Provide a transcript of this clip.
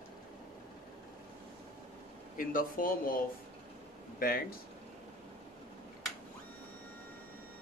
in the form of bands.